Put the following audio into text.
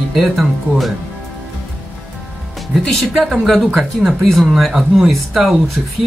И Этан Коэн. В 2005 году картина признана одной из 100 лучших фильмов.